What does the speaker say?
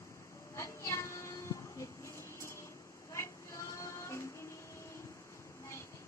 कन्या।